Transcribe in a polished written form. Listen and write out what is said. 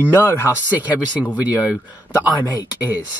You know how sick every single video that I make is.